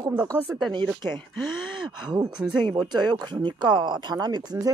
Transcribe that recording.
조금 더 컸을 때는 이렇게. 아우, 군생이 멋져요. 그러니까 다남이 군생.